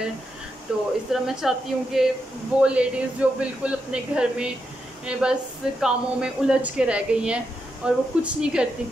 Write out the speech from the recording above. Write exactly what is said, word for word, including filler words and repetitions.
तो इस तरह मैं चाहती हूँ कि वो लेडीज़ जो बिल्कुल अपने घर में बस कामों में उलझ के रह गई हैं और वो कुछ नहीं करती।